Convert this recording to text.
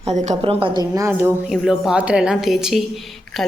அதுக்கப்புறம் பார்த்திங்கன்னா அதோ இவ்வளோ பாத்திரம் எல்லாம் தேய்ச்சி.